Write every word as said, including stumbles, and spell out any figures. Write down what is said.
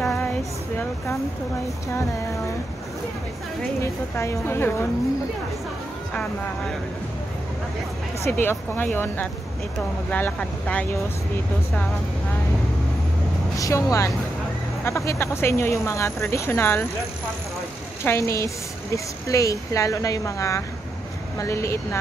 Guys, welcome to my channel. Dito tayo ngayon. Um, kasi day off ko ngayon at ito, maglalakad tayo dito sa uh, Sheung Wan. Papakita ko sa inyo yung mga traditional Chinese display, lalo na yung mga maliliit na.